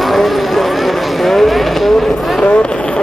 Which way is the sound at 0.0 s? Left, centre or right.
Centre.